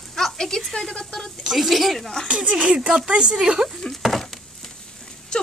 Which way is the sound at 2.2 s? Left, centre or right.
Right.